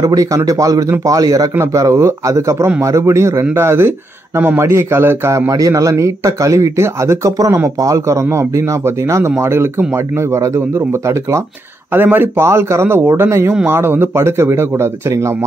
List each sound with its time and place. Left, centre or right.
0.0 s a man's voice: right
3.5 s a man's voice: right
5.5 s a man's voice: right
11.9 s a man's voice: right